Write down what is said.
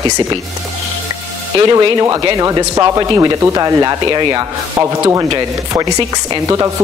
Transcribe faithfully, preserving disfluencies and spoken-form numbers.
Participate. Anyway, no, again, no, this property with a total lot area of two hundred forty-six and total